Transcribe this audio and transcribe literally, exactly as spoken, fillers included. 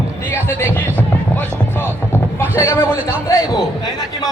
ঠিক আছে, দেখিস। ওই শুনছস, পাশের গ্রামে বলে যাত্রা আইবো। তাই নাকি?